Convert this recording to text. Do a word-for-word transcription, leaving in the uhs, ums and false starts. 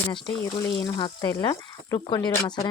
ಅಷ್ಟೇ, ಈರುಳ್ಳಿ ಏನು ಹಾಕ್ತಾಯಿಲ್ಲ. ರುಬ್ಕೊಂಡಿರೋ ಮಸಾಲೆ.